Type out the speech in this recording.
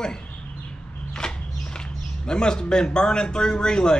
They must have been burning through relays.